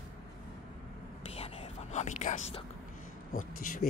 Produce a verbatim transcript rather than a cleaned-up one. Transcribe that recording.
Pihenő van, hamikáztak. Ott is.